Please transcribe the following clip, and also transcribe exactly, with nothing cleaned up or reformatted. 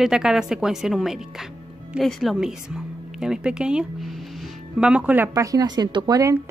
Cada secuencia numérica. Es lo mismo. ¿Ya, mis pequeños? Vamos con la página ciento cuarenta.